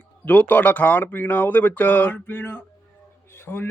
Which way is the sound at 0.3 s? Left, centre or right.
Left.